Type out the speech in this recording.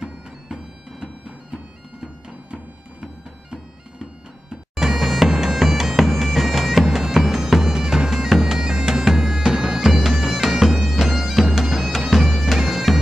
(no speech)